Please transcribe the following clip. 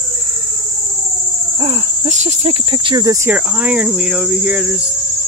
Oh, let's just take a picture of this here ironweed over here. There's